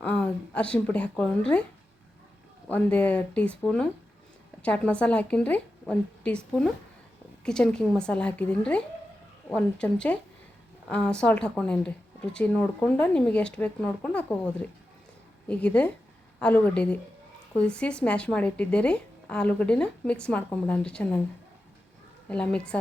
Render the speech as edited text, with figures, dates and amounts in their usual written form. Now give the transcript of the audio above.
ಅರ್ಶಿನ ಪುಡಿ ಹಾಕ್ಕೊಳ್ಳೋಣ ರೀ. 1 tea spoon chat masala ಹಾಕೀನಿ ರೀ. 1 tea spoon kitchen king masala ಹಾಕಿದ್ದೀನಿ ರೀ. 1 ಚಮಚೆ ಸಾಲ್ಟ್ ಹಾಕ್ಕೊಂಡೇನಿ ರೀ. ರುಚಿ ನೋಡ್ಕೊಂಡು ನಿಮಗೆ ಎಷ್ಟು ಬೇಕು ನೋಡ್ಕೊಂಡು ಹಾಕೋಬೋದು ರೀ. ಈಗಿದೆ ಆಲೂಗಡ್ಡೆ ರೀ ಕುದಿಸಿ ಸ್ಮ್ಯಾಶ್ ಮಾಡಿ ಇಟ್ಟಿದ್ದೆ ರೀ. ಆಲೂಗಡ್ಡೆನ ಮಿಕ್ಸ್ ಮಾಡ್ಕೊಂಬಿಡೋಣ ರೀ ಚೆನ್ನಾಗಿ. ಎಲ್ಲ ಮಿಕ್ಸ್.